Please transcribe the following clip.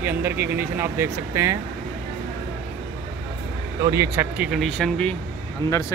अंदर की कंडीशन आप देख सकते हैं और ये छत की कंडीशन भी अंदर से।